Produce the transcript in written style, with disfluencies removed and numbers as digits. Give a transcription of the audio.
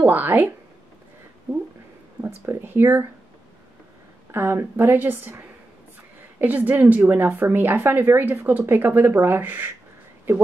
Ooh, let's put it here. But it just didn't do enough for me. I found it very difficult to pick up with a brush. It